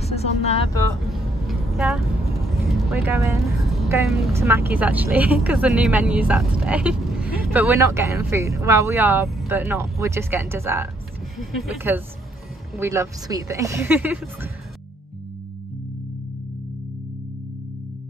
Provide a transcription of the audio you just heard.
Is on there, but yeah, we're going to Mackey's actually because the new menu's out today. But we're not getting food. Well, we are, but not. We're just getting desserts because we love sweet things.